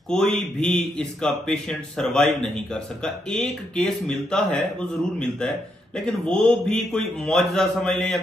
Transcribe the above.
कोई भी इसका पेशेंट सरवाइव नहीं कर सका। एक केस मिलता है, वो जरूर मिलता है, लेकिन वो भी कोई मुआजिज़ा समझ लें या।